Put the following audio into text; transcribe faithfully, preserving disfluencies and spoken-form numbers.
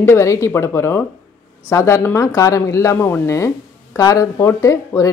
ரெண்டு வெரைட்டி போட போகிறோம். சாதாரணமாக காரம் இல்லாமல் ஒன்று, காரம் போட்டு ஒரு.